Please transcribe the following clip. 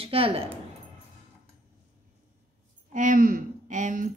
Color. M. M.